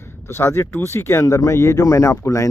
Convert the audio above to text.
तो साथ ही 2C के अंदर में ये जो मैंने आपको लाइन